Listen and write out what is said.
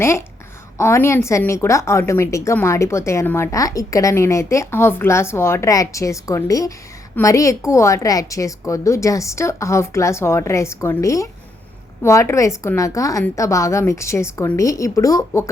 Onions అన్నీ కూడా ఆటోమేటిక్గా మాడిపోతాయి అన్నమాట. ఇక్కడ నేనైతే half glass water add చేసుకోండి. మరీ ఎక్కువ వాటర్ యాడ్ చేసుకోవద్దు, just half glass water వేసుకోండి. వాటర్ వేసుకున్నాక అంతా బాగా మిక్స్ చేసుకోండి. ఇప్పుడు ఒక